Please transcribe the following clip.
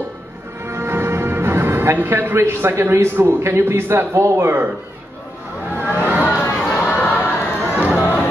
And Kent Ridge Secondary School, can you please step forward?